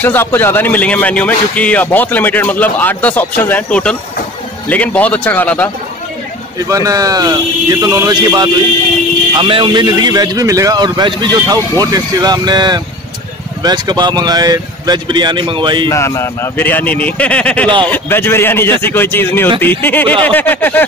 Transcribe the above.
Options आपको ज़्यादा नहीं मिलेंगे मेन्यू में क्योंकि बहुत लिमिटेड, मतलब 8-10 ऑप्शंस हैं टोटल, लेकिन बहुत अच्छा खाना था। इवन ये तो नॉनवेज की बात हुई, हमें उम्मीद नहीं थी कि वेज भी मिलेगा, और वेज भी जो था वो बहुत टेस्टी था। हमने वेज कबाब मंगाए, वेज बिरयानी मंगवाई। ना ना ना, बिरयानी नहीं, पुलाव। वेज बिरयानी जैसी कोई चीज़ नहीं होती। पुलाव।